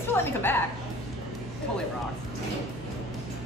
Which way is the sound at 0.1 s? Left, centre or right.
Centre.